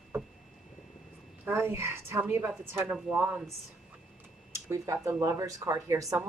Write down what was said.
Tell me about the Ten of Wands. We've got the Lovers card here. Someone